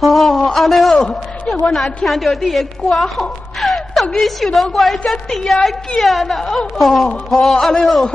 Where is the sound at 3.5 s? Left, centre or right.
Centre.